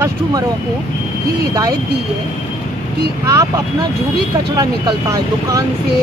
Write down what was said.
कस्टमरों को ये हिदायत दी है कि आप अपना जो भी कचरा निकलता है दुकान से।